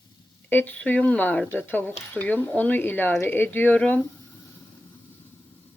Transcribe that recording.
Et suyum vardı, tavuk suyum. Onu ilave ediyorum.